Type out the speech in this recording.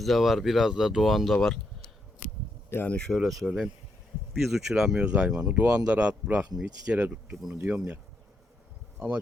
Var, biraz da Doğan'da var. Yani şöyle söyleyeyim. Biz uçuramıyoruz hayvanı. Doğan da rahat bırakmıyor. İki kere tuttu bunu diyorum ya. Ama